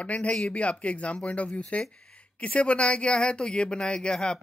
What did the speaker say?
Important है ये भी आपके exam point of view से। किसे बनाया गया है? तो ये बनाया गया है।